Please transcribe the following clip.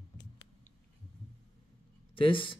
This.